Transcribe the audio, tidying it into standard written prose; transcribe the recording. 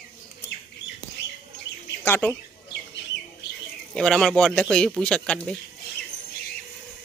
কাটো। এবার আমার বর দেখো এই পুঁই শাক কাটবে।